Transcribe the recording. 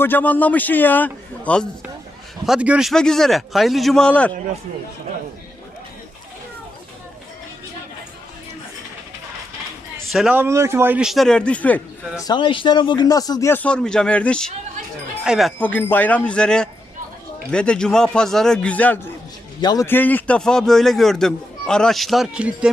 Kocamanlamışsın ya. Hadi görüşmek üzere. Hayırlı cumalar. Selamünaleyküm, hayırlı işler Erdinç Bey. Sana işlerin bugün nasıl diye sormayacağım Erdinç. Evet, bugün bayram üzeri ve de cuma pazarı güzel. Yalıköy'ü ilk defa böyle gördüm. Araçlar kilitlenmiş.